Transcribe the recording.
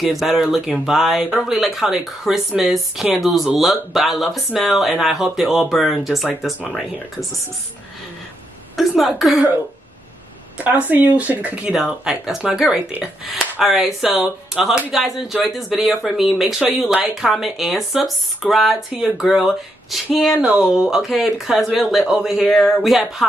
Gives better looking vibe. I don't really like how the Christmas candles look, but I love the smell, and I hope they all burn just like this one right here, because this is my girl. I see you, Sugar Cookie though. Like, that's my girl right there. All right, so I hope you guys enjoyed this video from me. Make sure you like, comment, and subscribe to your girl channel, okay? Because we're lit over here. We have